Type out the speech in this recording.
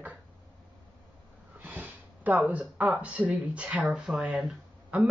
That was absolutely terrifying.